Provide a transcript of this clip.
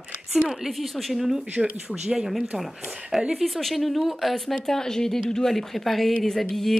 Sinon, les filles sont chez Nounou. Il faut que j'y aille en même temps là. Les filles sont chez Nounou. Ce matin, j'ai des doudous à les préparer, les habiller.